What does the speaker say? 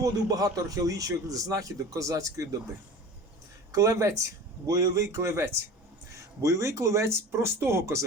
Багато археологічних знахідок козацької доби. Клевець, бойовий клевець. Бойовий клевець простого козака.